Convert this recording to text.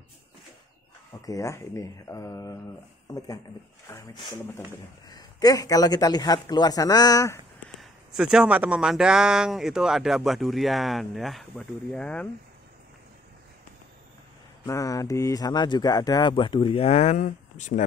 Oke ya, ini amit Kang, amit, amit, amit. Oke, kalau kita lihat keluar sana, sejauh mata memandang itu ada buah durian ya, buah durian. Nah, di sana juga ada buah durian. Bismillah.